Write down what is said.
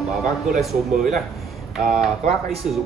Vang cơ lai số mới này, các bác hãy sử dụng.